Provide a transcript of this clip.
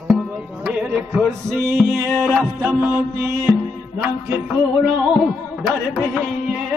زیر کرسی رفتم و دیدم که حوران در بهشت.